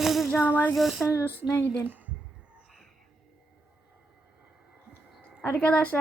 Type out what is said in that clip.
Bir canavar görseniz üstüne gidin. Arkadaşlar.